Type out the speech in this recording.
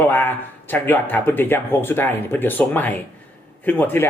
ราะว่าช่างยอดถ้าเพิ่นจะย้ำโค้งสุดท้ายนี่เพิ่นจะส่งมาให้ คืองวดที่แล้ว